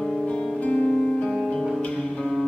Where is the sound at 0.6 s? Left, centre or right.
Left.